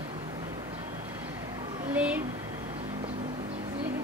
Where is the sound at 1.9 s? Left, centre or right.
Centre.